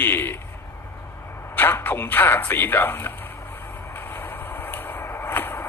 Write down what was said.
ชักธงชาติสีดำนะ